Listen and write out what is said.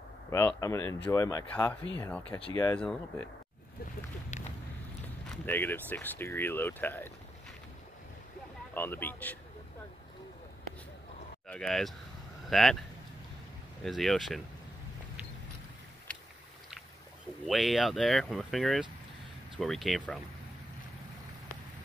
Well, I'm going to enjoy my coffee and I'll catch you guys in a little bit. -6 degree low tide on the beach. So guys, that is the ocean. Way out there where my finger is, is where we came from.